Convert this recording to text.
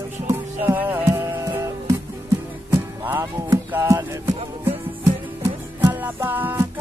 Mamu kalebu.